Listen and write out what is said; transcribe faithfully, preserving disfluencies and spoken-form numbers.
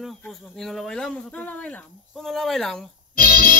Pues, ¿y no la bailamos o qué? No la bailamos. Pues no la bailamos.